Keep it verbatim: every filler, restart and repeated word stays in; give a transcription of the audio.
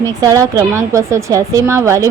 શાળા ક્રમાંક બસો છ્યાસીમાં વાલી.